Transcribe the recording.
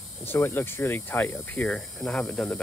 And so it looks really tight up here, and I haven't done the